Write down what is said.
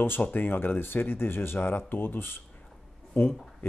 Então só tenho a agradecer e desejar a todos um